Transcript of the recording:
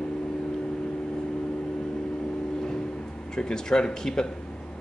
Trick is try to keep it